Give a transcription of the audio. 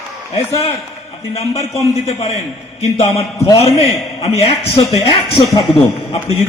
এই স্যার, আপনি নাম্বার কম দিতে পারেন, কিন্তু আমার ধর্মে আমি 100-তে 100 থাকবো। আপনি যদি